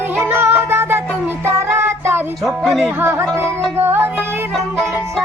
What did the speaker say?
দাদা তুমি তাড়াতাড়ি। সবখানি। হাতের গড়ি রঙের।